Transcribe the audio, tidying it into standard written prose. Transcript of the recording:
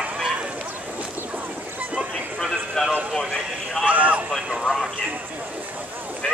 Looking for the settle, boy, they shot off like a rocket.